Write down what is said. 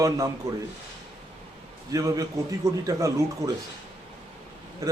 নাম করে যেভাবে কোটি কোটি টাকা লুট করেছে, এটা।